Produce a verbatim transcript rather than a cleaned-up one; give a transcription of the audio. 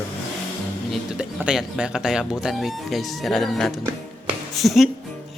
We need to patay, baka tayo abutan. Wait guys, sarado na natin.